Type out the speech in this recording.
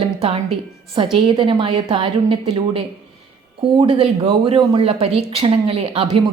താണ്ടി സചേതനമായ താരുണ്യത്തിലൂടെ കൂടുതൽ ഗൗരവമുള്ള പരീക്ഷണങ്ങളെ.